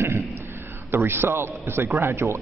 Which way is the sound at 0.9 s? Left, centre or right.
Right.